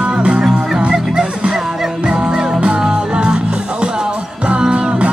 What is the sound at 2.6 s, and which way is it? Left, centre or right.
Music, right.